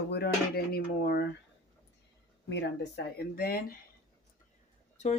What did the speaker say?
We don't need any more meat on the side. And then